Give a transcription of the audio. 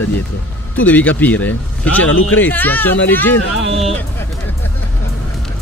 Dietro. Tu devi capire che c'era Lucrezia, c'è una leggenda. Ciao.